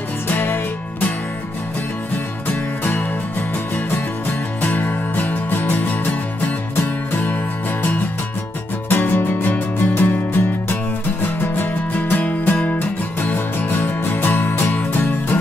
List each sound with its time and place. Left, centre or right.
0.3 s music: left
2.8 s music: left
4.6 s music: left
8.8 s music: left